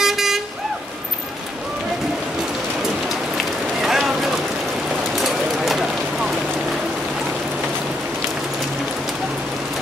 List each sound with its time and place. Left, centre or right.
0.0 s vehicle: centre
3.3 s run: centre
5.1 s a sound: centre